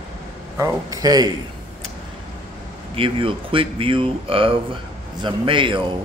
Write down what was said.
Okay, give you a quick view of the male.